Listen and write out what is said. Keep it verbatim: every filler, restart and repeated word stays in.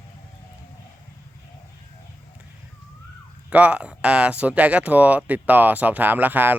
ก็อ่าสนใจก็โทรติดต่อสอบถามราคา